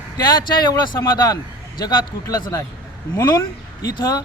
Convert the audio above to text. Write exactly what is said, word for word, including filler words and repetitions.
त्याच्या एवढं समाधान जगात कुठलंच नाही. म्हणून इथं.